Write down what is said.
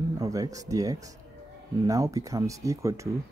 Of x dx now becomes equal to